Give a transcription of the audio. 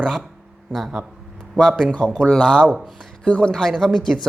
รับนะครับว่าเป็นของคนลาว คือคนไทยนะครับมีจิตส